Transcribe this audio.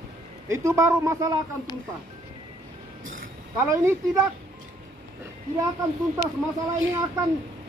Itu baru masalah akan tuntas. Kalau ini tidak akan tuntas, masalah ini akan.